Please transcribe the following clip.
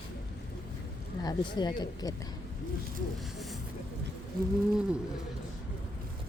ร้านเสื้อแจ็คเก็ต